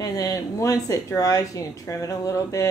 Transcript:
And then once it dries, you can trim it a little bit.